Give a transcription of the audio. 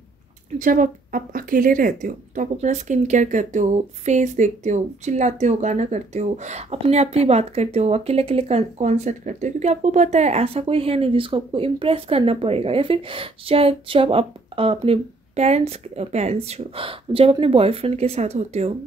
जब आप अकेले रहते हो तो आप अपना स्किन केयर करते हो, फेस देखते हो, चिल्लाते हो, गाना करते हो, अपने आप ही बात करते हो, अकेले अकेले कॉन्सर्ट करते हो, क्योंकि आपको पता है ऐसा कोई है नहीं जिसको आपको इम्प्रेस करना पड़ेगा। या फिर शायद जब आप अपने पेरेंट्स हो, जब अपने बॉयफ्रेंड के साथ होते हो।